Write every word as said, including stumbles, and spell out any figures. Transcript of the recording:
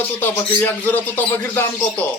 তোতা পাখি, এক জোড়া তোতা পাখির দাম কত?